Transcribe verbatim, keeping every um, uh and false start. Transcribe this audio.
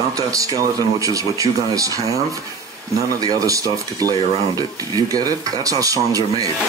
That skeleton, which is what you guys have, none of the other stuff could lay around it. You get it? That's how songs are made.